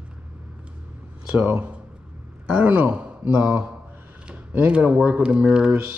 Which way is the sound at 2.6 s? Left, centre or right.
Right.